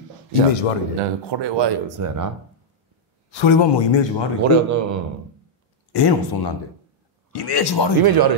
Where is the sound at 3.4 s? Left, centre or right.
Left.